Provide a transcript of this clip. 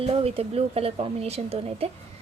Yellow with blue colour కాంబినేషన్తోనైతే.